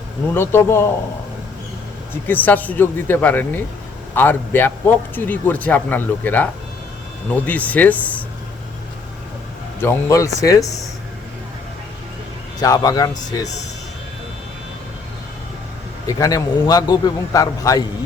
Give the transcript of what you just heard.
ন্যূনতম চিকিৎসার সুযোগ দিতে পারেননি, আর ব্যাপক চুরি করছে আপনার লোকেরা। নদী শেষ, জঙ্গল শেষ, চা বাগান শেষ। এখানে মহুয়া গোপ এবং তার ভাই।